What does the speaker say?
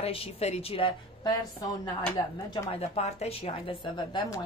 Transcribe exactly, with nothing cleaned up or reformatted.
Și fericire personală. Mergem mai departe și haideți să vedem o